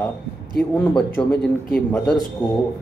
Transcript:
कि उन बच्चों में जिनके मदर्स को